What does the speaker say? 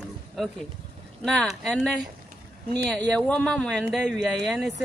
Okay. Na ɛnɛ neɛ yɛwɔ ma mo ɛndɛ awia yɛn ne sɛ.